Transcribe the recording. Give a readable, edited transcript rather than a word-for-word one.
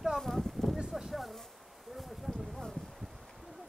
Estaba esa xarra, era unha xarra de barro.